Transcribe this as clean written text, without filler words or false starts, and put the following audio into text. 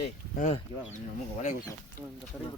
இங்க வா, நமக்கு வலைய குடிச்சோம்.